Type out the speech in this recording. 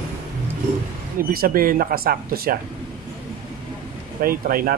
Ibig sabihin nakasakto siya. Okay, try natin.